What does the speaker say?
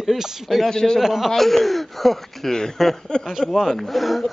And that's just a 1 pounder. Fuck you. That's one.